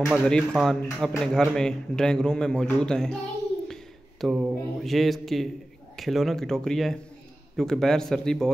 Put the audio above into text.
मोहम्मद ज़रीफ़ ख़ान अपने घर में ड्राइंग रूम में मौजूद हैं। तो ये इसकी खिलौनों की टोकरी है, क्योंकि बाहर सर्दी बहुत।